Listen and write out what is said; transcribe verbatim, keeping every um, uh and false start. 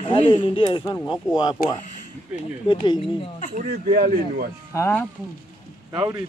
Aleni ndiye aifanirwa kuwapo apa, kwete inini. Uripi Aleni wacho? Hapo. Nauri.